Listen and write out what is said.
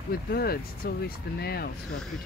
With birds, it's always the males who are